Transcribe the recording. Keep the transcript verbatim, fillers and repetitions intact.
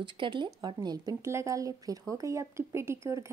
कर ले और नेल पेंट लगा ले, फिर हो गई आपकी पेडिक्योर।